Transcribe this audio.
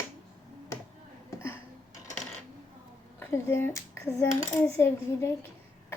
Kızların en sevdiği renk.